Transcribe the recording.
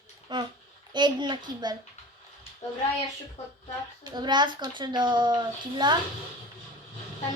O, ja idę na kibel. Dobra, ja szybko tak. Dobra, skoczę do kibla. Tam.